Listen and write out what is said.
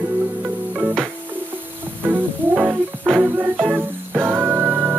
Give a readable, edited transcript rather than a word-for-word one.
White privilege is.